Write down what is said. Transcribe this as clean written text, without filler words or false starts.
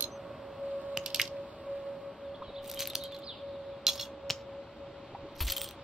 (no speech)